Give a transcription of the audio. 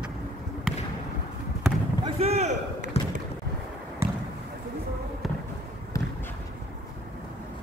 나이스!